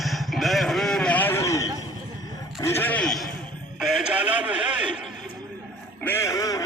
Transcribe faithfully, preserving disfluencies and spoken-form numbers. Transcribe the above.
मैं हूँ महाबली विजयी, पहचाना मुझे? मैं हूँ।